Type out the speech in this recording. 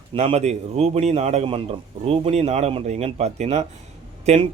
நமது ரூபிணி நாடக மன்றம். ரூபிணி நாடக மன்றம் எங்கன்னு பார்த்தீங்கன்னா தென்.